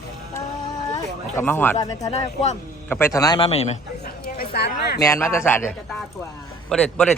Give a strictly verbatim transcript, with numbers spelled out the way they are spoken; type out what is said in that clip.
ก็มาหอด ว่าเป็นทนายความ ก็ไปทนายมาไหมไหม ไปศาลมา แมนมาแตศาสตร์เลยบ่ได้บ่ได้.